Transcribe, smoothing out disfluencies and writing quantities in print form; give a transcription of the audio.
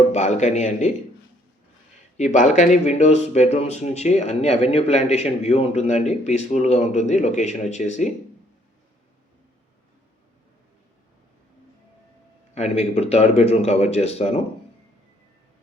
Balcony అండి. ఈ balcony Windows bedrooms నుంచి అన్ని avenue plantation view ఉంటుందండి. పీస్ఫుల్గా ఉంటుంది లొకేషన్ వచ్చేసి. అండ్ మీకు ఇప్పుడు third bedroom cover చేస్తాను.